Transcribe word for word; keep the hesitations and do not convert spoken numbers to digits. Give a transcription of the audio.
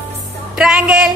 Triangle.